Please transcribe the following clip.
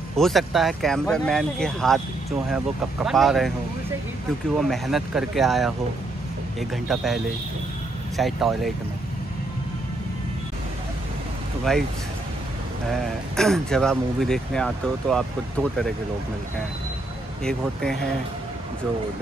हो सकता है कैमरामैन के हाथ जो हैं वो कपकपा रहे हों, क्योंकि वो मेहनत करके आया हो एक घंटा पहले शायद टॉयलेट में। तो भाई जब आप मूवी देखने आते हो तो आपको दो तरह के लोग मिलते हैं। एक होते हैं जो।